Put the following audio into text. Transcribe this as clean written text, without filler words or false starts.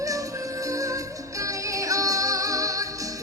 เหมือนไก่อ่อน